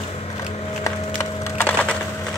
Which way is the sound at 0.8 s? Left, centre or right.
Left.